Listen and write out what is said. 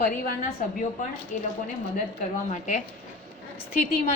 પરિવારના સભ્યો પણ એ લોકોને મદદ કરવા માટે સ્થિતિમાં.